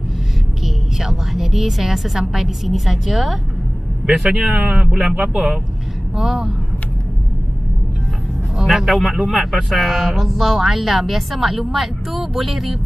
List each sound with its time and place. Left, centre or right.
0.9 s speech: centre
4.0 s speech: centre
6.1 s speech: centre
8.5 s speech: centre